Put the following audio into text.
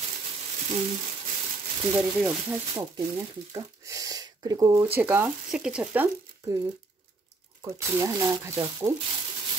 분갈이를 여기서 할 수가 없겠네. 그러니까. 그리고 제가 새끼 쳤던 것 중에 하나 가져왔고.